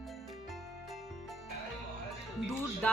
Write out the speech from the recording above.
দুর্দান্ত।